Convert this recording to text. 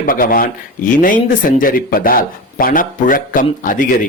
பகவான் இணைந்து சஞ்சரிப்பதால் பணப்புழக்கம் அதிகரிக்கும்.